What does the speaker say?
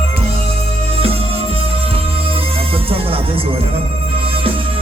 ขอบคุณช่องตลาดสวยๆนะครับ